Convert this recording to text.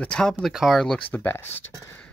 The top of the car looks the best.